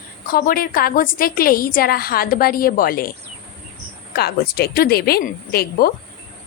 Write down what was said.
খবরের কাগজ দেখলেই যারা হাত বাড়িয়ে বলে, কাগজটা একটু দেবেন, দেখব।